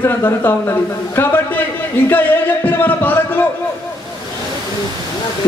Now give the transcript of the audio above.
జరుగుతూ ఉన్నది. కాబట్టి ఇంకా ఏం చెప్పారు మన పాలకులు?